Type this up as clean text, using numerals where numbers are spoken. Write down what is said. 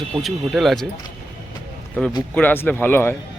প্রচুর হোটেল আছে, তবে বুক করে আসলে ভালো হয়।